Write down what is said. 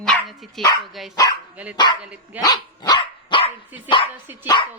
Niya si Chico, guys. Galit na galit, galit. Nagsisilo si Chico.